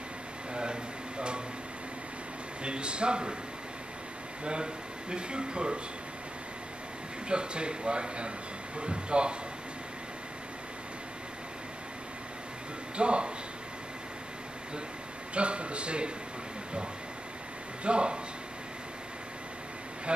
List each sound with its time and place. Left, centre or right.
0.6 s a sound: right
2.6 s speech: right
5.1 s speech: right
7.2 s speech: right
12.9 s speech: right
15.3 s speech: right
17.8 s speech: right
20.1 s speech: right